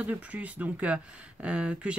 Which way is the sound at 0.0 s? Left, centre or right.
Right.